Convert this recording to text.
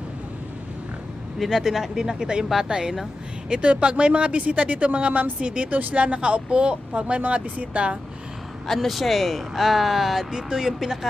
Hindi nakita yung bata eh, no? Ito, pag may mga bisita dito, mga mamsi, dito sila nakaupo. Pag may mga bisita, ano siya eh, dito yung pinaka